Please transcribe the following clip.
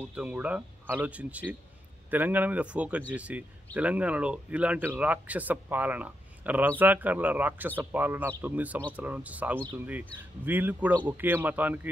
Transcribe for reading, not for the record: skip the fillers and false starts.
ప్రభుత్వం కూడా ఆలోచించి తెలంగాణ మీద ఫోకస్ చేసి తెలంగాణలో ఇలాంటి రాక్షస పాలన, రజాకర్ల రాక్షస పాలన 9 సంవత్సరాల నుంచి సాగుతుంది. వీళ్ళు కూడా ఒకే మతానికి.